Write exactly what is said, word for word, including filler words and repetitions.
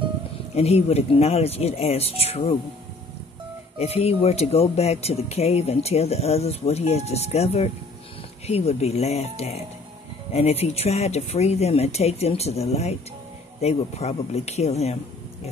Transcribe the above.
And he would acknowledge it as true. If he were to go back to the cave and tell the others what he has discovered, he would be laughed at. And if he tried to free them and take them to the light, they would probably kill him.